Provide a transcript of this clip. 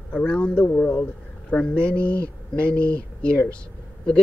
around the world for many, many years. A good